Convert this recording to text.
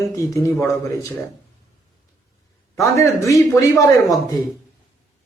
তিনি বড় করেছিলেন। তাদের দুই পরিবারের মধ্যে।